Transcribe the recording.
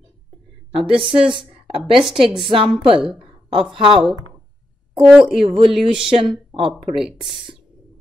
Now this is a best example of how coevolution operates.